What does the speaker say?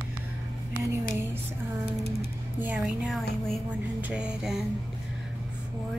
But anyways, yeah, right now I weigh 140.